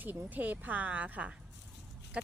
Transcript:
ถินเทพาค่ะ